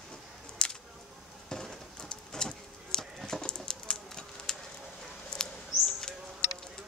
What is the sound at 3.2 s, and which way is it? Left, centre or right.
Bird, centre.